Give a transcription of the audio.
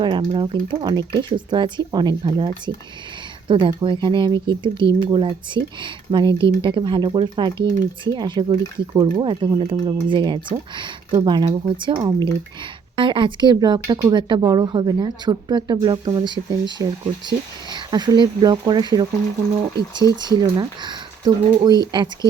আর আমরাও কিন্তু অনেকটাই সুস্থ আছি, অনেক ভালো আছি। তো দেখো এখানে আমি কিন্তু ডিম গোলাচ্ছি, মানে ডিমটাকে ভালো করে ফাটিয়ে নিচ্ছি। আশা করি কি করব এতক্ষণে তোমরা বুঝে গেছো। তো বানাবো হচ্ছে অমলেট। আর আজকের ব্লগটা খুব একটা বড় হবে না, ছোট্ট একটা ব্লগ তোমাদের সাথে আমি শেয়ার করছি। আসলে ব্লগ করা সেরকম কোনো ইচ্ছেই ছিল না, তবু ওই আজকে।